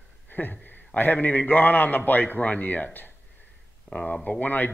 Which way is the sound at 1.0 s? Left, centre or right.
Left.